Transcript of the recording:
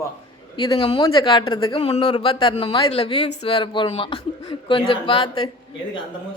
இதுங்க மூஞ்ச காட்டுறதுக்கு 300 ரூபாய் தரணுமா? இதில் வியூஸ் வேறு போடணுமா? கொஞ்சம் பார்த்து. எதுக்கு அந்த மூஞ்சி?